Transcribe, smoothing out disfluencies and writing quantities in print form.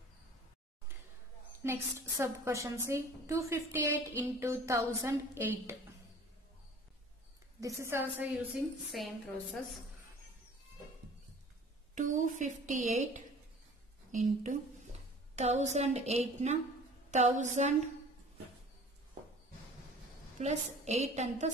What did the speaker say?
Next sub question C, 258 into 1008. This is also using same process. 258 into 1008 ನ 1000 plus 8 ಅಂತ.